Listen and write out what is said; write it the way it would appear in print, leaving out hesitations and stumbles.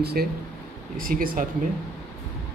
से इसी के साथ में।